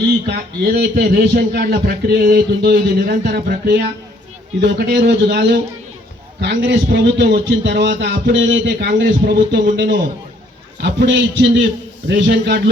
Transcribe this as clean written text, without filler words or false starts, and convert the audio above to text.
ఏదైతే రేషన్ కార్డుల ప్రక్రియ ఏదైతే ఉందో ఇది నిరంతర ప్రక్రియ, ఇది ఒకటే రోజు కాదు. కాంగ్రెస్ ప్రభుత్వం వచ్చిన తర్వాత అప్పుడు ఏదైతే కాంగ్రెస్ ప్రభుత్వం ఉండెనో అప్పుడే ఇచ్చింది రేషన్ కార్డులు.